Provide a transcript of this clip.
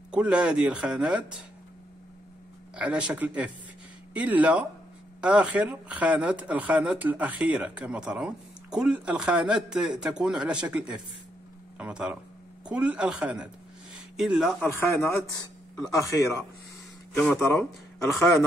كل هذه الخانات على شكل F إلا آخر خانة، الخانات الأخيرة كما ترون. كل الخانات تكون على شكل F كما ترون، كل الخانات إلا الخانات الأخيرة كما ترون. الخانة.